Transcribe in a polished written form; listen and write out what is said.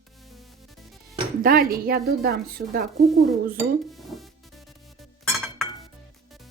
Далі я додам сюди кукурузу.